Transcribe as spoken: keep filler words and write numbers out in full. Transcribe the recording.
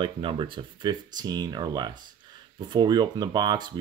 Number to fifteen or less. Before we open the box, we